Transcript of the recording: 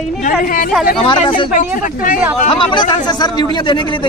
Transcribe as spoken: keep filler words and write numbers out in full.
हमारे पैसे हम अपने धन से सर ड्यूटियां देने के लिए।